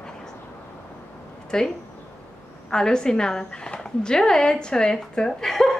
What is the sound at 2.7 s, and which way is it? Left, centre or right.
Speech, centre.